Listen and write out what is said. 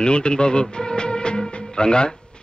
ఉంటుంది బాబు. రంగా.